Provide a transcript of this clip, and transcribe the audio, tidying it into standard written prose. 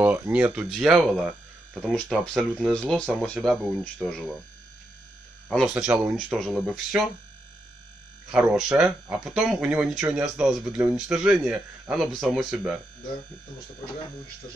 Нету дьявола, потому что абсолютное зло само себя бы уничтожило. Оно сначала уничтожило бы все хорошее, а потом у него ничего не осталось бы для уничтожения, оно бы само себя. Да, потому что программа уничтожения.